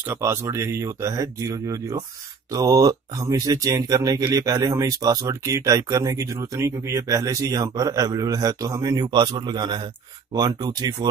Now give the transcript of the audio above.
का पासवर्ड यही होता है 000। तो हम इसे चेंज करने के लिए पहले हमें इस पासवर्ड की टाइप करने की जरूरत नहीं, क्योंकि ये पहले से यहाँ पर अवेलेबल है। तो हमें न्यू पासवर्ड लगाना है 1234।